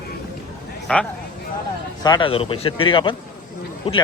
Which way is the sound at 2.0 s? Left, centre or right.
Centre.